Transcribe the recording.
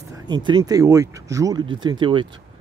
Em 38, julho de 38.